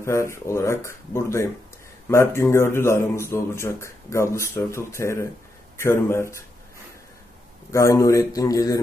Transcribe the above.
Alper olarak buradayım. Mert Güngördü de aramızda olacak. Godless Turtle TR, Kör Mert. Gay Nurettin gelir.